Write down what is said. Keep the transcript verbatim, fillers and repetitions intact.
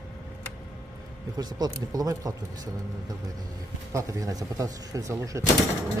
Я хочу за плату, не поламай плату, не сильно не дави на її. Плата вигинається, бо та щось заложити.